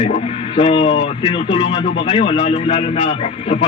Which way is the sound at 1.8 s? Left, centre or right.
Left.